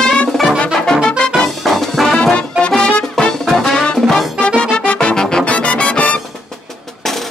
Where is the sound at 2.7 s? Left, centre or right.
Centre.